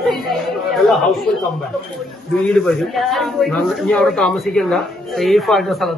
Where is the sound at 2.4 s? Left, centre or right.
Centre.